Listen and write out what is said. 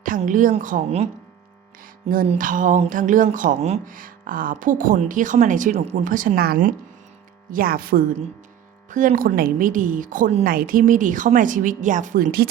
ทั้งเรื่องของ เงินทอง ทั้งเรื่องของ ผู้คนที่เข้ามาในชีวิตของคุณ เพราะฉะนั้น อย่าฝืน เพื่อนคนไหนไม่ดี คนไหนที่ไม่ดีเข้ามาในชีวิต อย่าฝืนที่